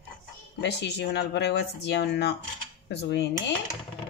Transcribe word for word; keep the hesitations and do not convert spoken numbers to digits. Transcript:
باش يجيونا البريوات ديالنا زوينين.